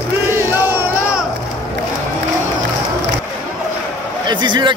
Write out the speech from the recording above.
Es ist wieder